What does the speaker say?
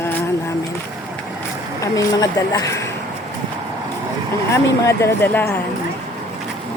Namin. Aming mga dala. Ang aming mga daladalahan.